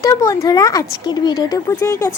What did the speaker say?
তো বন্ধুরা, আজকের ভিডিওটা বুঝেই গেছো।